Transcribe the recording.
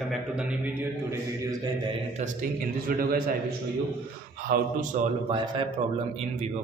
Back to the new video. Today video is guys very interesting. In this video guys, I will show you how to solve Wi-Fi problem in Vivo.